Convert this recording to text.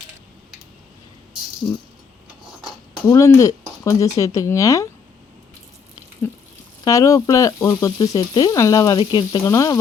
உளுந்து கொஞ்சம் சேர்த்துக்குங்க. கருவேப்பிலை ஒரு கொத்து சேர்த்து நல்லா வதக்கி எடுத்துக்கணும்.